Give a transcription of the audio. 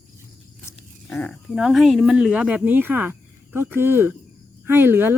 พี่น้องให้มันเหลือแบบนี้ค่ะ ก็คือ ให้เหลือ